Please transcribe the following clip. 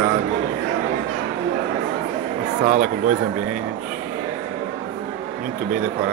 Uma sala com dois ambientes, muito bem decorada.